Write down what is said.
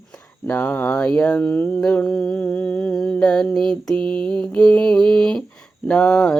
నాయందుండని తీగే నా.